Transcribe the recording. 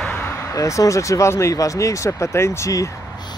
Są rzeczy ważne i ważniejsze, petenci.